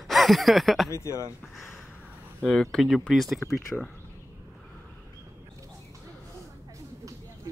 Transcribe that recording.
Mit jelent? Could you please take a picture?